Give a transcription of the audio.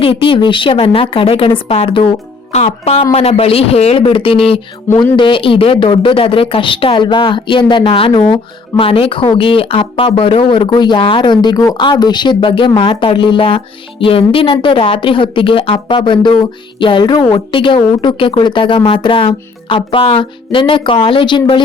ರೀತಿ ವಿಷಯವನ್ನ ಕಡೆಗಣಿಸ್ಬಾರ್ದು. ಅಪ್ಪ ಅಮ್ಮನ ಬಳಿ ಹೇಳ್ಬಿಡ್ತೀನಿ, ಮುಂದೆ ಇದೇ ದೊಡ್ಡದಾದ್ರೆ ಕಷ್ಟ ಅಲ್ವಾ ಎಂದ ನಾನು ಮನೆಗೆ ಹೋಗಿ ಅಪ್ಪ ಬರೋವರೆಗೂ ಯಾರೊಂದಿಗೂ ಆ ವಿಷಯದ ಬಗ್ಗೆ ಮಾತಾಡ್ಲಿಲ್ಲ. ಎಂದಿನಂತೆ ರಾತ್ರಿ ಹೊತ್ತಿಗೆ ಅಪ್ಪ ಬಂದು ಎಲ್ರೂ ಒಟ್ಟಿಗೆ ಊಟಕ್ಕೆ ಕುಳಿತಾಗ ಮಾತ್ರ, ಅಪ್ಪ, ನಿನ್ನೆ ಕಾಲೇಜಿನ ಬಳಿ.